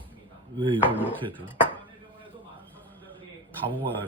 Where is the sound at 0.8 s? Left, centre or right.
Centre.